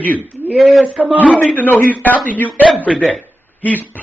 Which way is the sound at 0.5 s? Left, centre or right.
Centre.